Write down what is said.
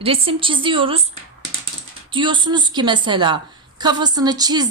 Resim çiziyoruz. Diyorsunuz ki mesela kafasını çiz.